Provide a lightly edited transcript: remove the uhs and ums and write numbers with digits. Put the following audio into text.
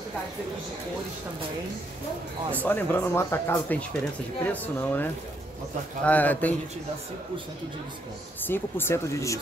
Aqui de cores também. Olha. Só lembrando, no atacado tem diferença de preço, não, né? No atacado tem... A gente dá 5% de desconto. 5% de desconto.